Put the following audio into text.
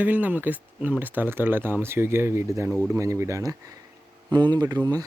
നിലവിൽ നമുക്ക് നമ്മുടെ സ്ഥലത്തുള്ള താമസയോഗ്യ വീട് ഇതാണ്. ഓടുമഞ്ഞ വീടാണ്. 3 ബെഡ്റൂം.